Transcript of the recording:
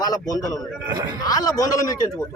వాళ్ళ బొందలు ఉన్నాయి, వాళ్ళ బొందలు మీకు ఎంచిపోతుంది.